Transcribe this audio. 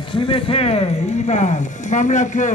決めて、今、間もなく。